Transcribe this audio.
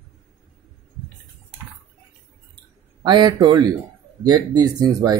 I had told you, get these things by